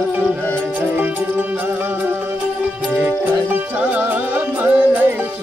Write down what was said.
लगाइदिउला। हे कान्छा मलाई।